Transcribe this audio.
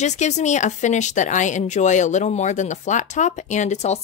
Just gives me a finish that I enjoy a little more than the flat top, and it's also